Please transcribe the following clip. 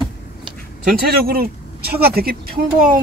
전체적으로 차가 되게 평범.